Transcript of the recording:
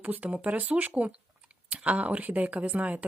Пустимо пересушку. А орхідейка, ви знаєте,